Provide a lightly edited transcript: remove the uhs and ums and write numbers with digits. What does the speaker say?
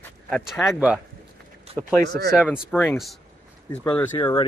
At Tagba, the place of seven springs. These brothers here are ready.